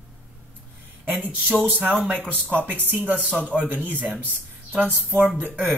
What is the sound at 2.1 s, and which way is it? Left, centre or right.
Speech, right.